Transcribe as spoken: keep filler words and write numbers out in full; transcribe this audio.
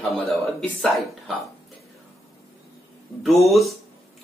Ahmedabad beside, હા, those.